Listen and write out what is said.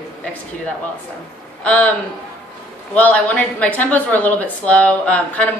Executed that well. So, well, I wanted, my tempos were a little bit slow, kind of.